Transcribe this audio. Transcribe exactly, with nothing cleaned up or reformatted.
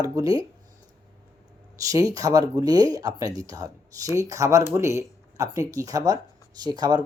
খাবারগুলি সেই খাবারগুলি আপনার দিতে হবে। সেই খাবারগুলি আপনি কি খাবার, সেই খাবার।